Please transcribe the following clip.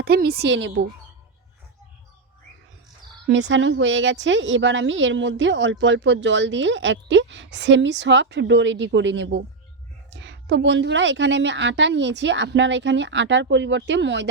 মিশিয়ে নেব। মেশানো হয়ে গেছে। এবার আমি এর মধ্যে অল্প অল্প জল দিয়ে একটি semi soft do ready করে নেব। তো বন্ধুরা, এখানে আমি আটা নিয়েছি, আপনারা এখানে আটার পরিবর্তে ময়দা।